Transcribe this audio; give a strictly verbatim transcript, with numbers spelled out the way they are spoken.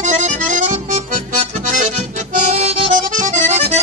(no speech)